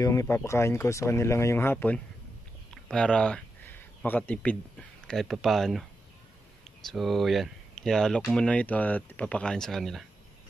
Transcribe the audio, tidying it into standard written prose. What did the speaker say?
Yung ipapakain ko sa kanila ngayong hapon para makatipid kahit papaano. So yan, ialok muna ito at ipapakain sa kanila.